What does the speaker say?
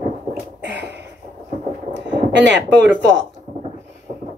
Isn't that beautiful?